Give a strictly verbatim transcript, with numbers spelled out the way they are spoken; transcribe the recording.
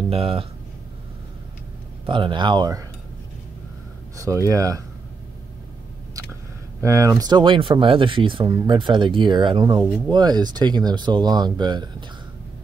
In uh, about an hour. So yeah. And I'm still waiting for my other sheath from Red Feather Gear. I don't know what is taking them so long, but.